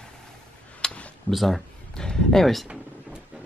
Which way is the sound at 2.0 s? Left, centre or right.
Centre.